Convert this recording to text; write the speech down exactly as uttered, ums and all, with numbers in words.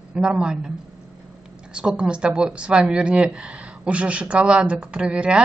Нормально. Сколько мы с тобой, с вами, вернее, уже шоколадок проверяли.